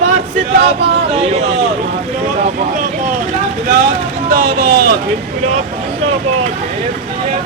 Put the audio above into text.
Zindabad. Inquilab Zindabad. Inquilab Zindabad.